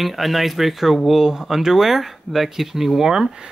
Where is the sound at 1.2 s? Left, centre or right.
Centre.